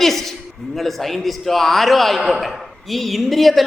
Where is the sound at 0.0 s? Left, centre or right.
Centre.